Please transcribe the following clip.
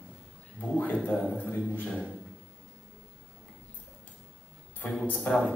Bůh je ten, který může tvůj život spravit.